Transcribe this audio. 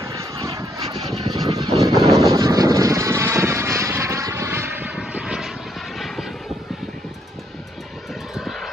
(no speech)